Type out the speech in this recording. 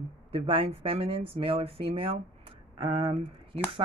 Divine feminines, male or female, you